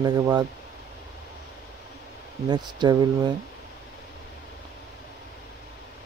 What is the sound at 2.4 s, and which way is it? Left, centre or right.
Speech, centre.